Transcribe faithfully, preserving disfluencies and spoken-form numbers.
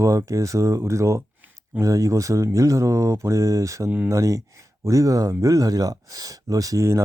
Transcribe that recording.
여호와께서 우리로 이곳을 멸하러 보내셨나니 우리가 멸하리라. 롯이.